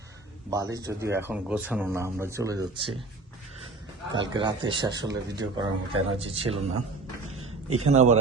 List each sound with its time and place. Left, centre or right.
0.5 s speech: centre
4.1 s speech: centre
7.3 s a sound: right
7.9 s a man's voice: right